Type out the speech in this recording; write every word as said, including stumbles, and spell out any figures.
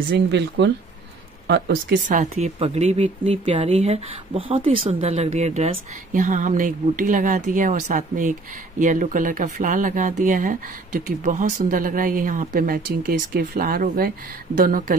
बिल्कुल। और उसके साथ ये पगड़ी भी इतनी प्यारी है, बहुत ही सुंदर लग रही है ड्रेस। यहाँ हमने एक बूटी लगा दी है और साथ में एक येलो कलर का फ्लावर लगा दिया है जो कि बहुत सुंदर लग रहा है। ये यहाँ पे मैचिंग के इसके फ्लावर हो गए दोनों कलर।